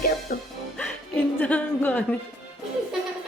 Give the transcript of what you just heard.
꼈어. 긴장한 거 아니야?